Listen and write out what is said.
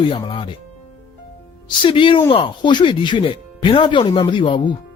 ရမလားတဲ့။စစ်ပြေးတော့ကဟိုရွှေ့ဒီရွှေ့နဲ့ဘယ်နာပျောက်နေမှမသိပါဘူး။